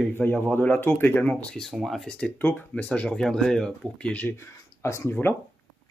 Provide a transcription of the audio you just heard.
Il va y avoir de la taupe également parce qu'ils sont infestés de taupes, mais ça je reviendrai pour piéger à ce niveau-là.